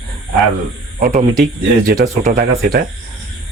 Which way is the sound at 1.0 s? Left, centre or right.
Right.